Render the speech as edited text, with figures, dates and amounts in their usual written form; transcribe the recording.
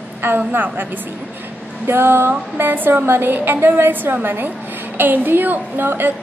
Now let me see. The main ceremony and the rain ceremony. And do you know it?